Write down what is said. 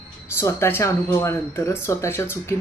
स्वतःच्या अनुभवानंतरच, स्वतःच्या चुकी.